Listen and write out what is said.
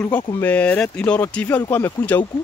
Kulikuwa kumeleta Inooro TV walikuwa wamekuja huku.